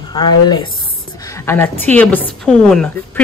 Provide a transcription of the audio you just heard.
or less. And a tablespoon.